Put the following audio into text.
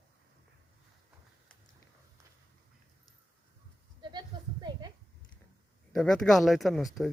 डब्यात बसत नाही काय? डब्यात घालायचा नसतोय.